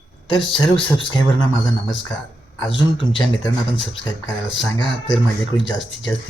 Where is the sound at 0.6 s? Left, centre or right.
Left.